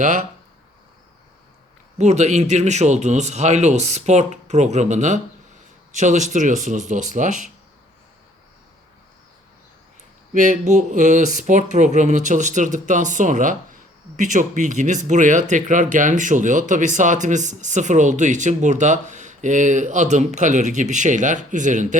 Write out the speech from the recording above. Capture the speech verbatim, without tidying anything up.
Burada indirmiş olduğunuz Haylou Sport programını çalıştırıyorsunuz dostlar. Ve bu e, sport programını çalıştırdıktan sonra birçok bilginiz buraya tekrar gelmiş oluyor. Tabi saatimiz sıfır olduğu için burada e, adım, kalori gibi şeyler üzerinde.